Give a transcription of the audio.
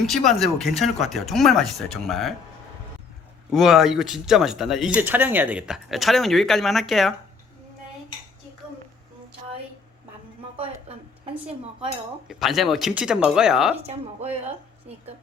김치 반새우 괜찮을 것 같아요. 정말 맛있어요, 정말. 우와, 이거 진짜 맛있다. 나 이제 촬영해야 되겠다. 촬영은 여기까지만 할게요. 네, 지금 저희 밥 먹어요. 반새 먹어요. 반새우 김치 좀 먹어요. 김치 먹어요. 지금.